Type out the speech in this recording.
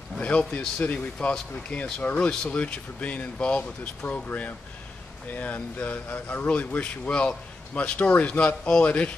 The healthiest city we possibly can. So I really salute you for being involved with this program, and I really wish you well. My story is not all that interesting.